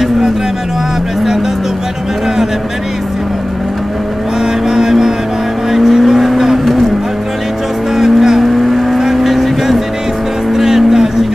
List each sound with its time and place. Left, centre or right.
4.6 s vehicle: centre
7.9 s vehicle: centre
8.4 s vehicle: centre
10.5 s music: centre